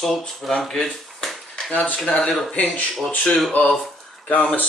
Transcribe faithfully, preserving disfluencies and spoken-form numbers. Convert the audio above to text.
Salt, but I'm good. Now I'm just going to add a little pinch or two of garam.